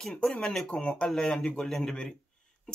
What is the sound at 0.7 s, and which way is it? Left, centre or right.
Speech, left.